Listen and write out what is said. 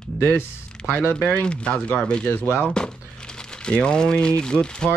This pilot bearing, that's garbage as well. The only good part